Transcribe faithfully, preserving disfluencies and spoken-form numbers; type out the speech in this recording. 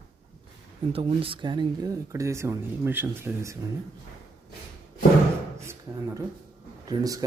ఇంతకుముందు స్కానింగ్ ఇక్కడ చేసేవాడిని, ఈ మిషన్స్లో చేసేవాడిని. స్కానరు రెండు స్కాన్.